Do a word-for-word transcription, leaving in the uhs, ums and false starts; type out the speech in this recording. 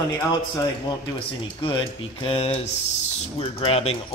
On the outside won't do us any good because we're grabbing